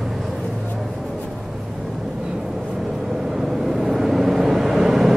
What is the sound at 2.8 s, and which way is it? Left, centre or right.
Vehicle, centre.